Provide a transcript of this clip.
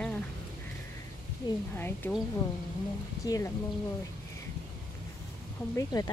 Liên hệ chủ vườn mua chia lại mọi người. Không biết người ta.